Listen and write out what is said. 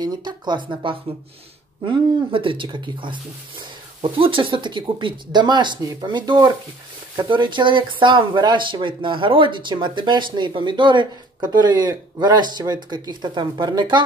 Они так классно пахнут. Смотрите, какие классные. Вот лучше все-таки купить домашние помидорки, которые человек сам выращивает на огороде, чем АТБшные помидоры, которые выращивает в каких-то там парниках.